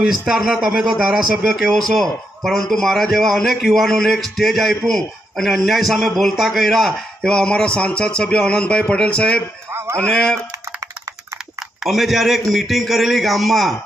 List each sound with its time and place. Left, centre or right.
0.1 s a man's voice: centre
9.7 s a sound: right
10.0 s speech: centre
11.8 s speech: centre